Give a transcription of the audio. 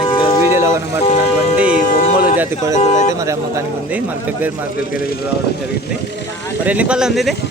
ఇక్కడ వీడియోలో కనబడుతున్నటువంటి ఒంగోలు జాతి కోడెదూడ అయితే మరి అమ్మకానికి ఉంది. మరి పెబ్బేరు మార్కెట్కి అయితే వీళ్ళు రావడం జరిగింది. మరి ఎన్ని పళ్ళు ఉంది ఇది?